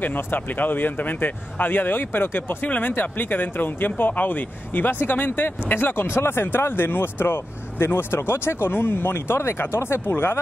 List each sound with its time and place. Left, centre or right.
0.0 s speech: left